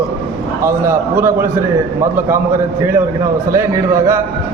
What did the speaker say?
ಅದನ್ನು ಪೂರ್ಣಗೊಳಿಸ್ರಿ ಮೊದಲು ಕಾಮಗಾರಿ ಅಂತ ಹೇಳಿ ಅವ್ರಿಗೆ ನಾವು ಸಲಹೆ ನೀಡಿದಾಗ.